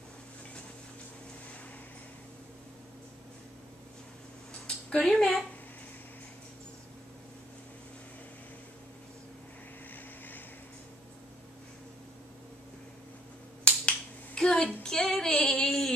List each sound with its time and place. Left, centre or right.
4.6 s a sound: centre
5.0 s speech: centre
13.7 s finger snapping: centre
14.8 s child singing: centre